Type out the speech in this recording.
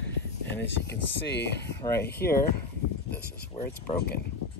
And as you can see right here, this is where it's broken.